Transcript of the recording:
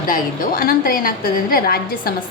ರದ್ದಾಗಿದ್ದವು. ಅನಂತರ ಏನಾಗ್ತದೆ ಅಂದರೆ ರಾಜ್ಯ.